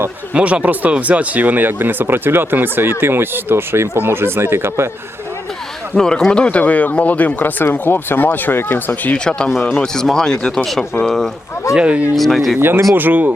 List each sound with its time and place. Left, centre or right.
0.3 s speech: right
5.9 s speech: centre; by 9.0 s left
9.1 s speech: centre
11.7 s speech: centre
12.1 s speech: centre
12.5 s speech: right